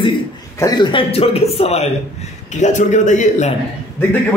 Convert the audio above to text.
खाली लैंड छोड़ के सब आएगा। क्या छोड़ के बताइए? लैंड। देख देख के।